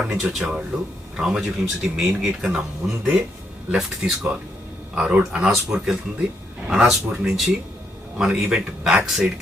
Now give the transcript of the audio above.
నుంచి వచ్చేవాళ్ళు Ramoji film city main gate కన్నా ముందే లెఫ్ట్ తీసుకోవాలి. ఆ రోడ్ అనాస్పూర్కి వెళ్తుంది. అనాస్పూర్ నుంచి మన ఈవెంట్ బ్యాక్ సైడ్కి.